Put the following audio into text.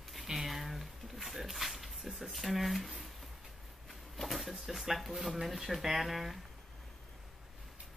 And what is this? Is this a center? This is just like a little miniature banner.